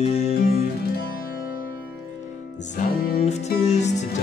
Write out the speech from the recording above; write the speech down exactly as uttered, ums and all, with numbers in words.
Sanft ist.